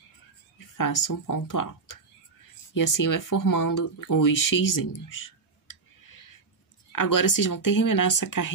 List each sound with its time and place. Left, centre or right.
0.6 s speech: left